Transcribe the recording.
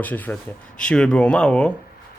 Się świetnie. Siły było mało.